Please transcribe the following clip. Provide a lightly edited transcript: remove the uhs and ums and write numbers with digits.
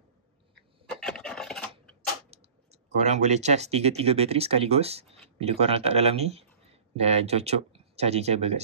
Korang boleh charge tiga-tiga bateri sekaligus bila korang letak dalam ni dan cocok charging cable kat.